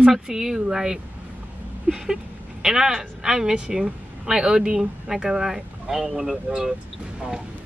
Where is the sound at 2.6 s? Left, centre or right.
Centre.